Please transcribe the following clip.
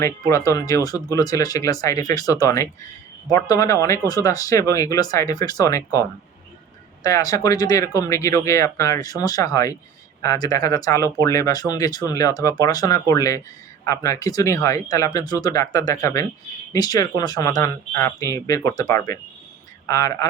অনেক পুরাতন যে ওষুধগুলো ছিল সেগুলো সাইড এফেক্টস হতো অনেক। বর্তমানে অনেক ওষুধ আসছে এবং এগুলো সাইড এফেক্টসও অনেক কম। তাই আশা করি যদি এরকম মৃগী রোগে আপনার সমস্যা হয়, যে দেখা যাচ্ছে আলো পড়লে বা সঙ্গীত শুনলে অথবা পড়াশোনা করলে আপনার খিঁচুনি হয়, তাহলে আপনি দ্রুত ডাক্তার দেখাবেন। নিশ্চয়ই এর কোনো সমাধান আপনি বের করতে পারবেন। আর।